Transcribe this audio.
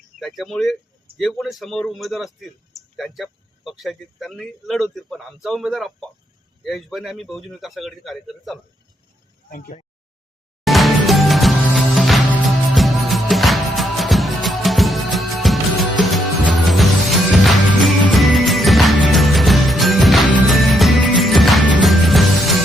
त्याच्यामुळे जे कोणी समोर उमेदवार असतील त्यांच्या पक्षाचे त्यांनी लढवतील, पण आमचा उमेदवार आप्पा या हिशोबाने आम्ही बहुजन विकास आघाडीचे कार्यकर्ते चाललो. Thank you.